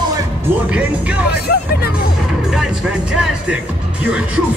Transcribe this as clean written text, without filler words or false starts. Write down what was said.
Looking good. That's fantastic. You're a true